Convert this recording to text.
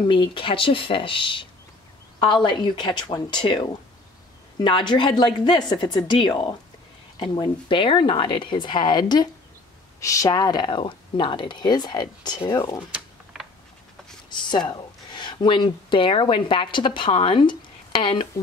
Me catch a fish, I'll let you catch one too. Nod your head like this if it's a deal. And when Bear nodded his head, Shadow nodded his head too. So when Bear went back to the pond and